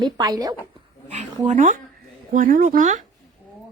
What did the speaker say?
ไม่ไปแล้วยายกลัวเนาะกลัวเนาะลูกเนาะ